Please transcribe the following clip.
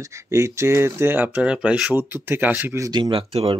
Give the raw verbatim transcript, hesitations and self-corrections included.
এই ট্রেতে আপনারা প্রায় সত্তর থেকে আশি পিস ডিম রাখতে পারবেন।